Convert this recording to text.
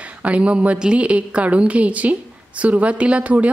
आणि मग मधली एक काढून घ्यायची. सुरुवातीला थोडं.